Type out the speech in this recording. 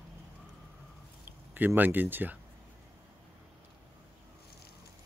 紧慢紧食。